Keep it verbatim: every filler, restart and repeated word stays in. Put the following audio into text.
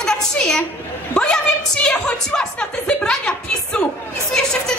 A czyje? Bo ja wiem, czyje chodziłaś na te zebrania PiSu. PiSu jeszcze wtedy.